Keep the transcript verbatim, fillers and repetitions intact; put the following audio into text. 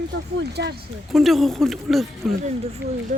তো ফুল ছাড়ছে। কোনটা কোনটা কোনটা ফুল? ফুল।